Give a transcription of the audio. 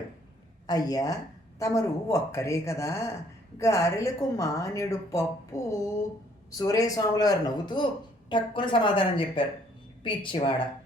అయ్యా, తమరు ఒక్కరే కదా, గారెలకు మానెడు పప్పు. సూరయ్య స్వాముల వారు నవ్వుతూ టక్కున సమాధానం చెప్పారు. పిచ్చివాడ,